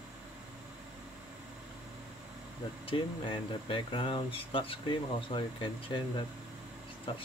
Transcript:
The theme and the background start screen. Also you can change the start.